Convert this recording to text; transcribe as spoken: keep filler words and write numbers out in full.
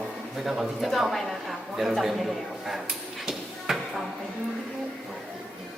ไม่ต้องเอาที่จับ ไม่ต้องเอาไปนะคะเพราะ เดี๋ยวเรา ว่าจับ เดินดู ไปแล้ว อ่า ตามไปดูกันเถอะ โอเค